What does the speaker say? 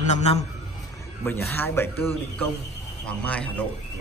5 năm. Mình ở 274 Định Công, Hoàng Mai, Hà Nội.